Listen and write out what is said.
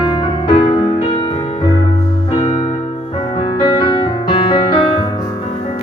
(no speech)